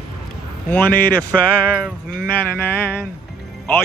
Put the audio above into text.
185.99. All